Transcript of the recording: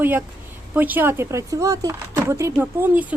Як почати працювати, то потрібно повністю.